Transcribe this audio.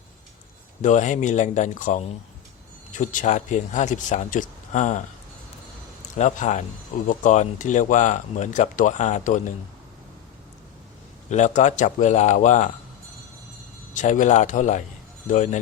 โดยให้มีแรงดันของชุดชาร์จเพียง 53.5 แล้วผ่านอุปกรณ์ที่เรียกว่าเหมือนกับตัว R ตัวหนึ่ง แล้วก็จับเวลาว่าใช้เวลาเท่าไหร่ โดยนา